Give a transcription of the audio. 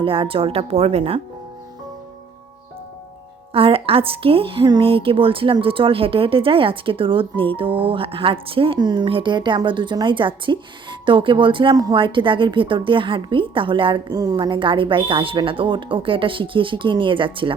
আর জলটা পড়বে না। আর আজকে মেয়েকে বলছিলাম যে চল হেঁটে হেঁটে যাই, আজকে তো রোদ নেই, তো হাঁটছে, হেঁটে হেঁটে আমরা দুজনাই যাচ্ছি। তো ওকে বলছিলাম হোয়াইট দাগের ভেতর দিয়ে হাঁটবি, তাহলে আর মানে গাড়ি বাইক আসবে না। তো ওকে এটা শিখিয়ে শিখিয়ে নিয়ে যাচ্ছিলাম।